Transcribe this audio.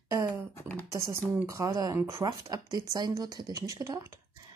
Und dass das nun gerade ein Craft-Update sein wird, hätte ich nicht gedacht.